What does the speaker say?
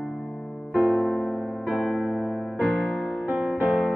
(no speech)